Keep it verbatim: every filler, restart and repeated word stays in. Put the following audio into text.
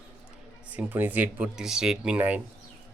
Symphony Z বত্রিশ, Redmi nine.